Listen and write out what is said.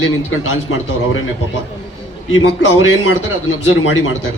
ನಿಂತ್ಕೊಂಡು ಡಾನ್ಸ್ ಮಾಡ್ತಾವ್ರು ಅವರೇನೆ ಪಾಪ. ಈ ಮಕ್ಕಳು ಅವ್ರು ಏನು ಮಾಡ್ತಾರೆ ಅದನ್ನ ಅಬ್ಸರ್ವ್ ಮಾಡಿ ಮಾಡ್ತಾ ಇರ್ತಾರೆ.